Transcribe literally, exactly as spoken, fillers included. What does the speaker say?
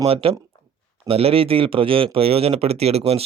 മാറ്റം നല്ല രീതിയിൽ പ്രയോജ പ്രയോജനപ്പെടുത്തിയെടുക്കുവാൻ.